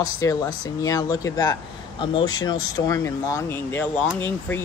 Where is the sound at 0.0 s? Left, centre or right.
Centre.